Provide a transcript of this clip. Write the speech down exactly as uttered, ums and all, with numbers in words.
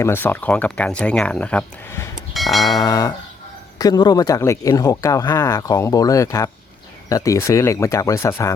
มันสอดคล้องกับการใช้งานนะครับ ขึ้นรูปมาจากเหล็ก เอ็น หกเก้าห้า ของ Böhler ครับ นติซื้อเหล็กมาจากบริษัทสห